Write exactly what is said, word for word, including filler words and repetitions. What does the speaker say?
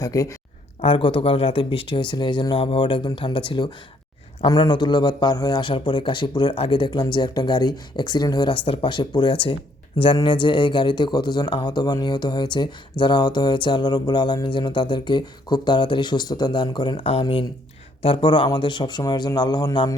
থাকে। আর গতকাল রাতে বৃষ্টি হয়েছিল, এই জন্য আবহাওয়াটা একদম ঠান্ডা ছিল। আমরা নথুল্লাবাদ পার হয়ে আসার পরে কাশীপুরের আগে দেখলাম যে একটা গাড়ি অ্যাক্সিডেন্ট হয়ে রাস্তার পাশে পড়ে আছে। জানি না যে এই গাড়িতে কতজন আহত বা নিহত হয়েছে। যারা আহত হয়েছে আল্লাহ রব্বুল আলামিন যেন তাদেরকে খুব তাড়াতাড়ি সুস্থতা দান করেন, আমিন। তারপরও আমাদের সবসময়ের জন্য আল্লাহর নাম।